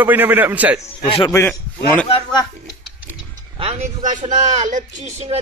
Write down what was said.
बैनो बैनो मिथिबाय दसे बैनो अमानो। आंनि दुगा सना लोखि सिंग्रा।